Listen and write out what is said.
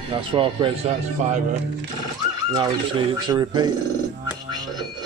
That's 4 quid, so that's a fiver. Now we just need it to repeat.